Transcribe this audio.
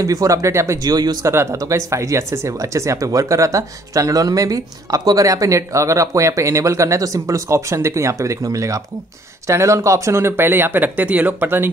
Before update यहाँ पे जियो use कर रहा था तो गाइस 5G अच्छे से यहाँ पे वर्क कर रहा था। स्टैंडअलोन में भी आपको अगर यहाँ पे नेट अगर आपको यहाँ पे एनेबल करना है तो सिंपल उसका ऑप्शन देखो यहाँ पे देखने को मिलेगा आपको। स्टैंडअलोन का ऑप्शन उन्हें पहले यहाँ पे रखते थे ये लोग, पता नहीं।